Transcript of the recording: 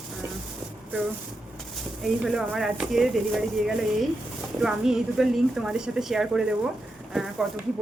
তো এই হলো আমার আজকে ডেলিভারি দিয়ে গেল এই। তো আমি এই দুটো লিঙ্ক তোমাদের সাথে শেয়ার করে দেবো, কত কী।